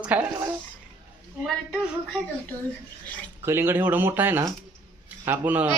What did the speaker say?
खायला लागला. मला टरबूज खायचं होतं. कलिंगड एवढं मोठं आहे ना आपण.